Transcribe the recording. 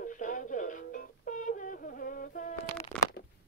Start again.